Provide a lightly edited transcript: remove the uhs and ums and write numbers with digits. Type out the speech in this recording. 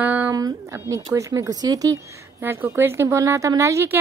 अपनी क्विल्ट में घुसी हुई थी। मनाल को क्विल्ट नहीं बोलना आता। मनाल ये क्या?